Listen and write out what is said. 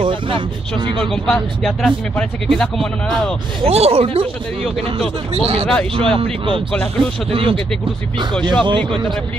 Atrás, yo sigo el compás de atrás y me parece que quedás como anonadado. Oh, no. Yo te digo que en esto vos mi rap y yo aplico. Con la cruz yo te digo que te crucifico. Yo aplico y te replico.